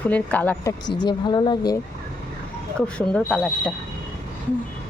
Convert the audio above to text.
ফুলের কালারটা কী যে ভালো লাগে, খুব সুন্দর কালারটা।